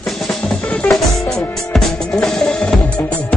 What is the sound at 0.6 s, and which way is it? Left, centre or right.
Music, centre.